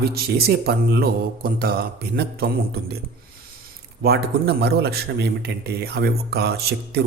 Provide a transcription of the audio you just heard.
అవి చేసే పనుల్లో కొంత భిన్నత్వం ఉంటుంది. వాటికున్న మరో లక్షణం ఏమిటంటే అవి ఒక శక్తి.